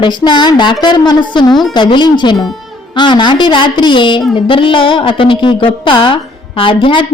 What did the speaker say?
ప్రశ్న డాక్టర్ మనస్సును కదిలించెను. ఆనాటి రాత్రియే నిద్రలో అతనికి గొప్ప ఆధ్యాత్మిక.